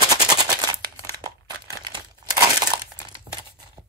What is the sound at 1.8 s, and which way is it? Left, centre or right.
Crumpling, centre.